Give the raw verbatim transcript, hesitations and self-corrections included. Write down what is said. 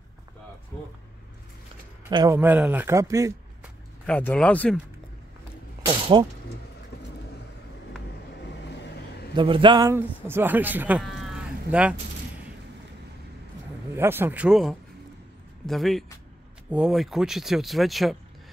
Tako. Evo mene na kapiji. Ja dolazim. Oho. Dobar dan, zvanično. Da. Ja sam čuo da vi u ovoj kućici od cveća.